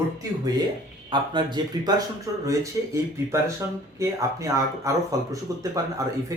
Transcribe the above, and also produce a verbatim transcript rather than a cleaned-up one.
ভর্তি হয়ে আপনার যে প্রিপারেশনটা রয়েছে, এই প্রিপারেশনকে আপনি আরও ফলপ্রসূ করতে পারেন, আরও ইফেক্ট।